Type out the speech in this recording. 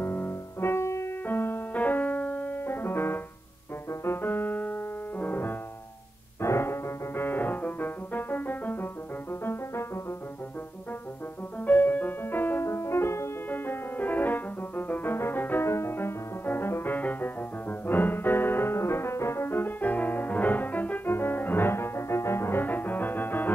(no speech)